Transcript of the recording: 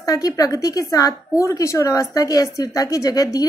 की प्रगति के साथ पूर्व किशोरावस्था की अस्थिरता की जगह धीरे।